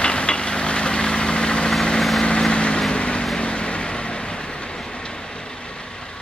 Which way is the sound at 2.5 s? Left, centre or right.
Left.